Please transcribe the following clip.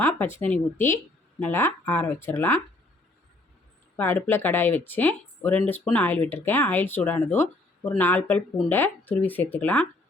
பச்சை தண்ணி ஊற்றி நல்லா ஆற வச்சிடலாம். இப்போ அடுப்பில் கடாய் வச்சு ஒரு 2 ஸ்பூன் ஆயில் விட்டுருக்கேன். ஆயில் சூடானதும் ஒரு 4 பல் பூண்டை துருவி சேர்த்துக்கலாம்.